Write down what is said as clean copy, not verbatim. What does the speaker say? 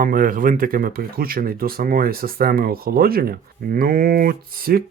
Гвинтиками прикручений до самої системи охолодження. Ну,